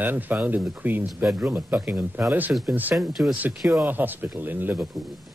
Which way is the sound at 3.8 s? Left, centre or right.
Right.